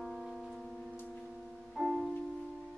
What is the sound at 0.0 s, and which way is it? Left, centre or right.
Music, centre.